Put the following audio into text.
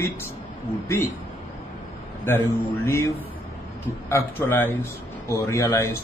It will be that we will live to actualize or realize.